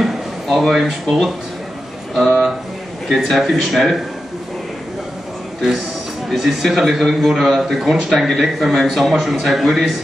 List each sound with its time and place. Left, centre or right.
0.0 s a man's voice: centre
6.3 s a man's voice: centre